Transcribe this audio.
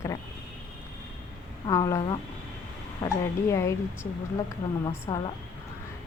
அவ்வளோதான், ரெடி ஆயிடுச்சு உருளைக்கிழங்கு மசாலா.